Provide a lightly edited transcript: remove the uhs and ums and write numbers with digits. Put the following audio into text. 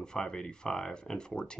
585 and 14.